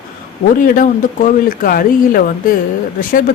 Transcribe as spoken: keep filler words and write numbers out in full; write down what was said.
ஒரு இடம் வந்து கோவிலுக்கு அருகில் வந்து ரிஷப.